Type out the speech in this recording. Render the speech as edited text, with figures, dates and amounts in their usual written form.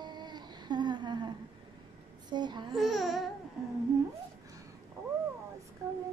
Say hi. Oh, it's coming.